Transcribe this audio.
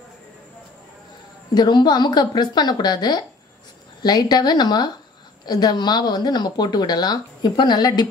இது ரொம்ப அமுக்க ப்ரெஸ் பண்ணக்கூடாது, லைட்டாகவே நம்ம இந்த மாவை வந்து நம்ம போட்டு விடலாம். இப்போ நல்லா டிப்.